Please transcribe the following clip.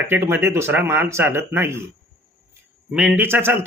मार्केटमध्ये दुसरा माल चालत नाही. मेंढीचा चालतो.